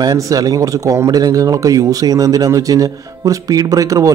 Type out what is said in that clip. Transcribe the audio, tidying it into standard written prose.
Romance അല്ലെങ്കിൽ കുറച്ച് comedy രംഗങ്ങളൊക്കെ use ചെയ്യുന്നത് എന്തിനാണെന്ന് വെച്ച് കഴിഞ്ഞാൽ ഒരു സ്പീഡ് ബ്രേക്കർ പോലെ.